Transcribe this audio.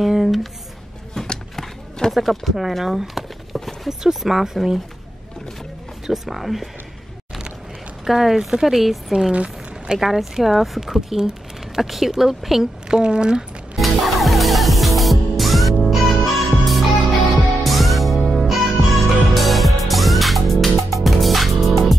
That's like a planner. It's too small for me. Too small. Guys, look at these things. I got this here for Cookie. A cute little pink bone.